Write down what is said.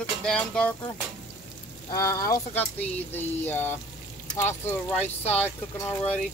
Cook it down darker. I also got the pasta rice side cooking already.